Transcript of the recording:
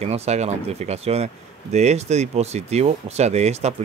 Que no salgan las notificaciones de este dispositivo, o sea, de esta aplicación.